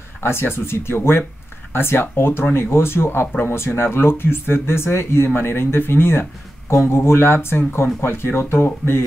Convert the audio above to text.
hacia su sitio web, hacia otro negocio, a promocionar lo que usted desee y de manera indefinida. Con Google AdSense, con cualquier otro